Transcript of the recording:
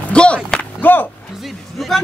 Go. Go. You can't.